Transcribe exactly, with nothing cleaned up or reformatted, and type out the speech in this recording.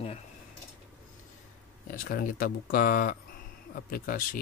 Ya, sekarang kita buka aplikasi.